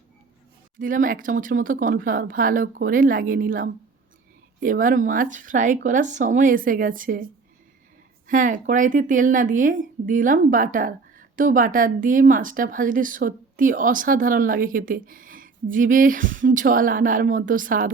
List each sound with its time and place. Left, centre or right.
0.8 s speech: right
8.3 s speech: right